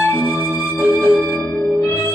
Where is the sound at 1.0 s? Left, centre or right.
Left.